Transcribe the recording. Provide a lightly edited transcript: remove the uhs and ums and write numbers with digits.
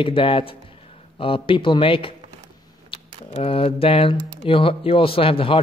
That people make. Then you also have the hard.